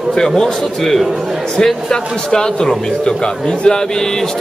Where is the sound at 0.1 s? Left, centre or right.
Centre.